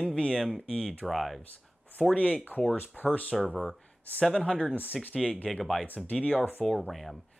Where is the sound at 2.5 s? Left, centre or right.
Left.